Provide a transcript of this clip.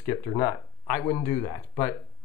Skipped or not. I wouldn't do that, but